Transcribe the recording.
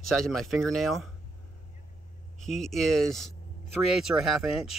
Size of my fingernail. He is 3/8 or a half inch.